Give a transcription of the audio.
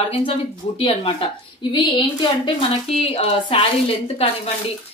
Organza with బూటీ అన్నమాట. ఇవి ఏంటి అంటే మనకి శారీ లెంత్ కానివ్వండి,